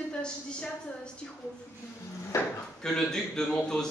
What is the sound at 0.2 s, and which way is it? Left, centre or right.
Speech, centre.